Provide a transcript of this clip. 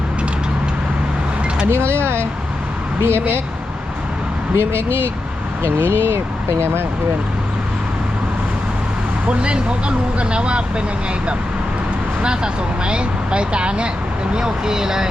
อันนี้เขาเรียกอะไร BMX BMX นี่อย่างนี้นี่เป็นไงบ้างพี่เบน คนเล่นเขาก็รู้กันนะว่าเป็นยังไงแบบ น่าสะสมไหมใบจานเนี้ยอย่างนี้โอเคเลย